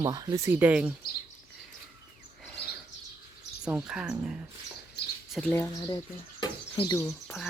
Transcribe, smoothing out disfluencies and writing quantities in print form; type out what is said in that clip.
หรือสีแดง สองข้างนะ เสร็จแล้วนะเดี๋ยวจะให้ดูพระ